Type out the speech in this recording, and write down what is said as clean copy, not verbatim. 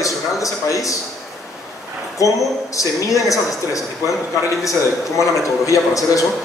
Tradicional de ese país, cómo se miden esas destrezas. Y pueden buscar el índice de cómo es la metodología para hacer eso.